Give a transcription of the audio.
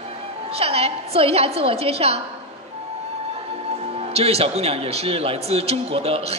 上来做一下自我介绍。这位小姑娘也是来自中国的。